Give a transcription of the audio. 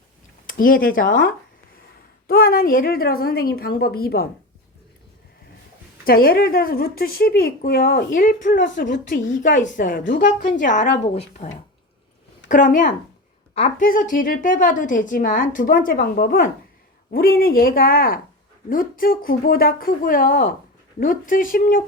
이해되죠? 또 하나는 예를 들어서 선생님 방법 2번. 자, 예를 들어서 루트 10이 있고요. 1 플러스 루트 2가 있어요. 누가 큰지 알아보고 싶어요. 그러면 앞에서 뒤를 빼봐도 되지만 두 번째 방법은 우리는 얘가 루트 9보다 크고요. 루트 16.